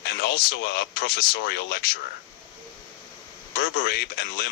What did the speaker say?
And also a professorial lecturer. Berberabe and Lim.